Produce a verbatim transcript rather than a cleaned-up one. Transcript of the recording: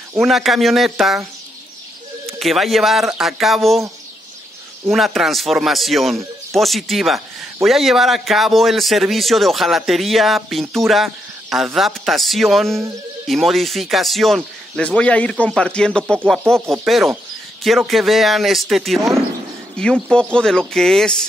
Una camioneta que va a llevar a cabo una transformación positiva. Voy a llevar a cabo el servicio de hojalatería, pintura, adaptación y modificación. Les voy a ir compartiendo poco a poco, pero quiero que vean este tirón y un poco de lo que es.